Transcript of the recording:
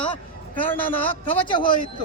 ಕರ್ಣನ ಕವಚ ಹೋಯಿತು.